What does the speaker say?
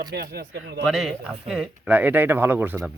মানে আজকে না, এটা এটা ভালো করছেন আপনি।